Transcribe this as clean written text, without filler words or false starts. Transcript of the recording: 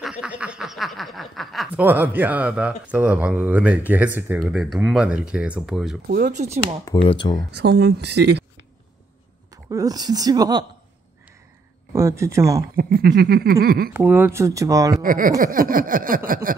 성훈아 미안하다. 성훈아 방금 은혜 이렇게 했을 때 은혜 눈만 이렇게 해서 보여줘. 보여주지 마. 보여줘. 성훈씨 보여주지 마. 보여주지 마. 보여주지 말라고.